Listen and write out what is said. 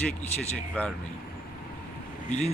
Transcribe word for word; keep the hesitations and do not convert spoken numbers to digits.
İçecek vermeyin. Bilinç.